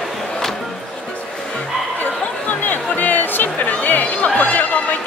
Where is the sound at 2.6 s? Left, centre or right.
Left.